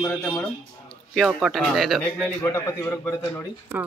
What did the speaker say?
ಬರುತ್ತೆ madam. Pure cotton ಇದೆ ಇದು. ನೆಕ್ ನಲ್ಲಿ ಗೋಟಾಪತಿ ವರ್ಕ್ ಬರುತ್ತೆ ನೋಡಿ.